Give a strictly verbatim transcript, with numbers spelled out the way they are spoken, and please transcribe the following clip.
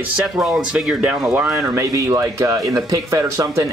Seth Rollins figure down the line, or maybe like uh, in the pick fed or something.